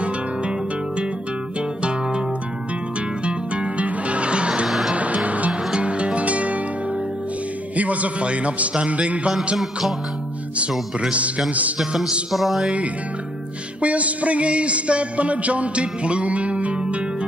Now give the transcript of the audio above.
He was a fine upstanding bantam cock, so brisk and stiff and spry, wi' a springy step and a jaunty plume.